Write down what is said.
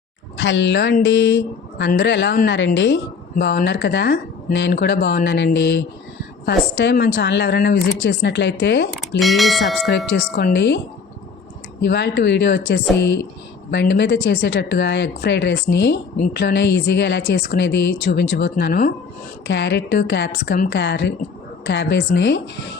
Hello అండి, అందరూ ఎలా ఉన్నారండి? బాగున్నారు కదా? నేను కూడా బాగున్నానండి. ఫస్ట్ టైం మన ఛానల్ ఎవరైనా విజిట్ చేసినట్లయితే ప్లీజ్ సబ్స్క్రైబ్ చేసుకోండి. ఇవాళ వీడియో వచ్చేసి బండి మీద చేసేటట్టుగా ఎగ్ ఫ్రైడ్ రైస్ని ఇంట్లోనే ఈజీగా ఎలా చేసుకునేది చూపించబోతున్నాను. Carrot, capsicum, క్యాబేజ్ని.